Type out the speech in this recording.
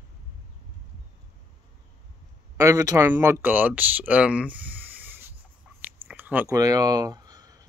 Over time mudguards, like where they are.